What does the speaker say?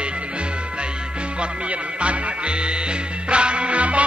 កលើដីគាត់មានដាច់គេប្រាំង។